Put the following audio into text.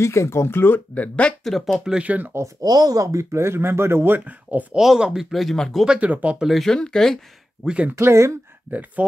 We can conclude that back to the population of all rugby players, remember the word of all rugby players, you must go back to the population, okay? We can claim that